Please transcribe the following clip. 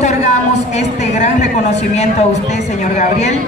Otorgamos este gran reconocimiento a usted, señor Gabriel.